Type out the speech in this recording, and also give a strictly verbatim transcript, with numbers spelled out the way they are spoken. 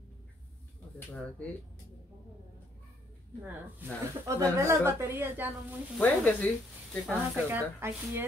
Vamos a cerrar aquí. Nada. Nada. O tal vez las baterías ya no muy. Puede que sí. Vamos a sacar aquí.